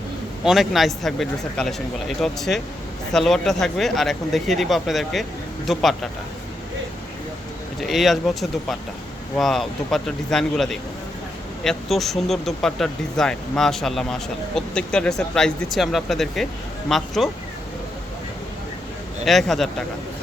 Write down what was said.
অনেক নাইস থাকবে ড্রেসের কালেকশনগুলো। এটা হচ্ছে সালোয়ারটা থাকবে। আর এখন দেখিয়ে দিব আপনাদেরকে দোপাট্টাটা। এই যে এই আসবে হচ্ছে দোপাট্টা। ওয়াও, দোপাট্টার ডিজাইনগুলো দেখুন, এত সুন্দর দোপাট্টার ডিজাইন, মাশাআল্লাহ মাশাআল্লাহ। প্রত্যেকটা ড্রেসের প্রাইস দিচ্ছি আমরা আপনাদেরকে মাত্র 1000 টাকা।